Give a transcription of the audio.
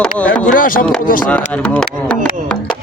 ঘুরে সব 10 টাকা। তোমার মন।